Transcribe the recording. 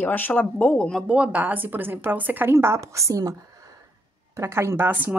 Eu acho ela boa, uma boa base, por exemplo, para você carimbar por cima. Para carimbar, assim, uma